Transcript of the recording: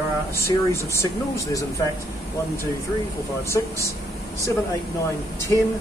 Are a series of signals. There's in fact 1, 2, 3, 4, 5, 6, 7, 8, 9, 10.